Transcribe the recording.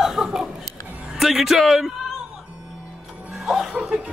Take your time.